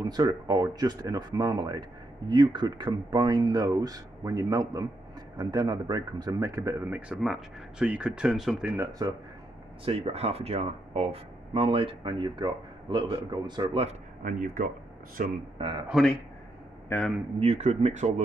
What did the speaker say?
Syrup or just enough marmalade. You could combine those when you melt them and then add the breadcrumbs and make a bit of a mix and match. So you could turn something that's say you've got half a jar of marmalade and you've got a little bit of golden syrup left and you've got some honey. You could mix all